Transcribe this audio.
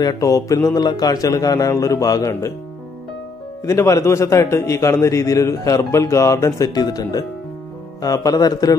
ടോപ്പിൽ നിന്നുള്ള കാഴ്ചകൾ കാണാനുള്ളൊരു ഭാഗമുണ്ട്. ഇതിന്റെ വലതുവശത്തായിട്ട് ഈ കാണുന്ന രീതിയിലൊരു herbal garden set ചെയ്തിട്ടുണ്ട്. പലതരത്തിലുള്ള